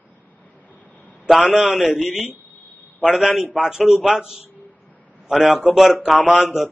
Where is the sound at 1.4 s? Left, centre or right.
Centre.